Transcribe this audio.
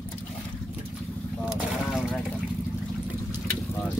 Oh, tara, alright.